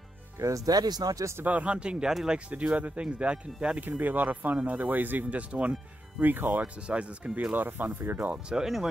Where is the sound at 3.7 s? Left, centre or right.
Right.